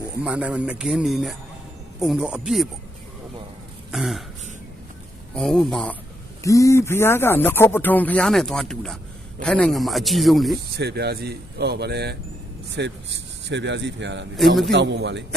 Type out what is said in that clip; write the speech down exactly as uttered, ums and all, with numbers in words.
အမှန်တိုင်းနဂင်းနေနဲ့ပုံတော်အပြည့်ပေါ့ ဟုတ်ပါ အော်မဒီဘုရားကနခေါပထုံဘုရားနဲ့သွားတူတာထိုင်းနိုင်ငံမှာအကြီးဆုံးလေ ဆယ်ပြားစီအော်ဗာလဲဆယ်ဆယ်ပြားစီဖျားလား အေးမသိ တောင်းပေါ်မှာလေ။